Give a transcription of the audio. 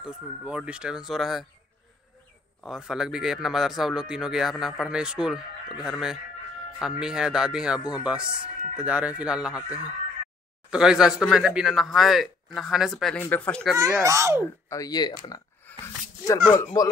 तो उसमें बहुत डिस्टर्बेंस हो रहा है। और फलक भी गई अपना मदरसा, वो लोग तीनों गए अपना पढ़ने स्कूल। तो घर में अम्मी है, दादी हैं, अब्बू हैं, बस। तो जा रहे हैं फिलहाल, नहाते हैं। तो गाइस आज तो मैंने बिना नहाने से पहले ही ब्रेकफास्ट कर लिया है। और ये अपना चल बोल बोल।